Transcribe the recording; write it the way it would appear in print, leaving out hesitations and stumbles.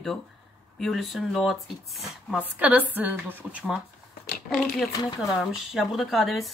Biolus'un Load It maskarası. Dur uçma. Onun fiyatı ne kadarmış? Ya burada KDV'si.